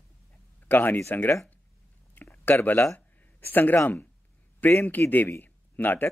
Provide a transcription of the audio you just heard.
कहानी संग्रह करबला, संग्राम, प्रेम की देवी, नाटक।